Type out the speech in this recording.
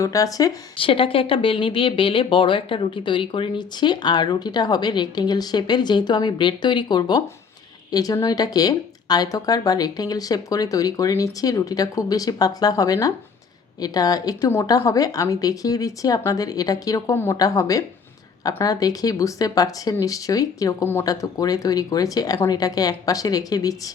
ডোটা আছে সেটাকে একটা বেলনি দিয়ে বেলে বড় একটা রুটি তৈরি করে নিচ্ছি। আর রুটিটা হবে রেক্টেঙ্গেল শেপের, যেহেতু আমি ব্রেড তৈরি করব এজন্য এটাকে আয়তকার বা রেক্টেঙ্গেল শেপ করে তৈরি করে নিচ্ছি। রুটিটা খুব বেশি পাতলা হবে না, এটা একটু মোটা হবে। আমি দেখিয়ে দিচ্ছি আপনাদের এটা কীরকম মোটা হবে, আপনারা দেখেই বুঝতে পারছেন নিশ্চয়ই কীরকম মোটা তো করে তৈরি করেছি। এখন এটাকে এক পাশে রেখে দিচ্ছি।